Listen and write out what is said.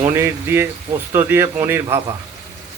পনির দিয়ে, পোস্ত দিয়ে পনির ভাপা।